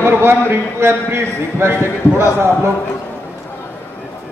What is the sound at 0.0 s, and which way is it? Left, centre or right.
A man's voice, right.